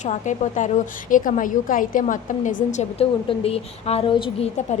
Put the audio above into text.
Shock అయిపోతారు. ఇక మయూక అయితే మొత్తం నిజం చెబుతూ ఉంటుంది. ఆ రోజు గీత.